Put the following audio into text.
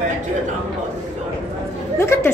Look at the